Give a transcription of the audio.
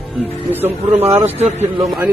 मी संपूर्ण महाराष्ट्र फिरलो आणि.